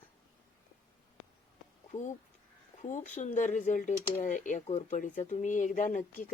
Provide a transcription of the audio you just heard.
खूप खूप सुंदर रिझल्ट येतो या कोरफडीचा. तुम्ही एकदा नक्की.